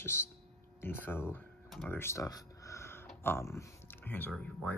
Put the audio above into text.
Just info, other stuff. Here's our wire.